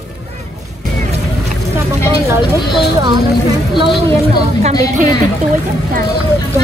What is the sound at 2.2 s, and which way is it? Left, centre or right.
Speech, centre.